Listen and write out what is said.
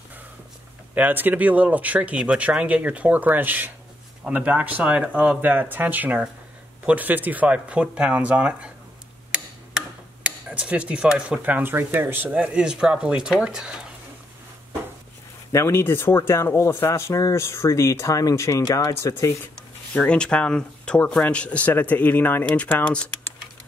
Now it's going to be a little tricky, but try and get your torque wrench on the back side of that tensioner. Put 55 foot-pounds on it. That's 55 foot-pounds right there, so that is properly torqued. Now we need to torque down all the fasteners for the timing chain guide, so take your inch-pound torque wrench, set it to 89 inch-pounds.